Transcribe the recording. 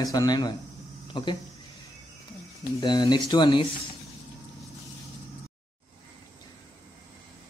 -1 and 1. Okay, the next one is.